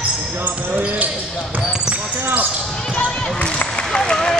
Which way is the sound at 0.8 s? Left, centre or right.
Right.